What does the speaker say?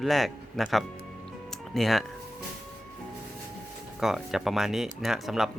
แรกนะครับ นี่ฮะ ก็จะประมาณนี้นะฮะสำหรับ